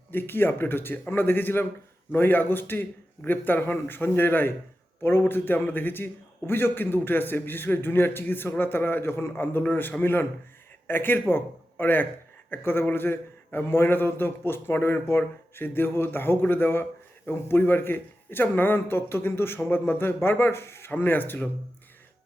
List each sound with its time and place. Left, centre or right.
0.1 s a man's voice: left